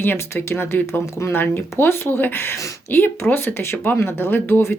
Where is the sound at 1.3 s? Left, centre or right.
Left.